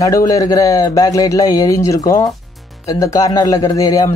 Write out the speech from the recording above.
நடுவில் இருக்கிற பேக் லைட்லாம் எரிஞ்சிருக்கும். இந்த கார்னரில் இருக்கிறது எரியாமல்.